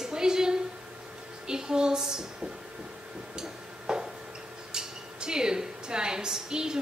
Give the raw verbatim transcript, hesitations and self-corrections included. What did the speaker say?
Equation equals two times e to